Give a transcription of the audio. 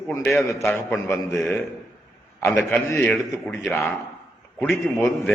கொண்டே அந்த தகப்பன் வந்து அந்த கஞ்சியை எடுத்து குடிக்கிறான். குடிக்கும்போது.